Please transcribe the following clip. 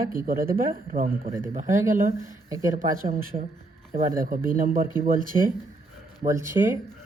কি করে দেবা? রং করে দেবা। হয়ে গেল 1-এর 5 অংশ। এবার দেখো বি নম্বর কি বলছে? বলছে